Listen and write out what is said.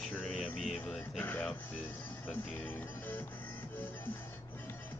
Surely I'll be able to take out this Lagoon.